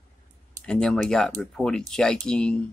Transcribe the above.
And then we got reported shaking.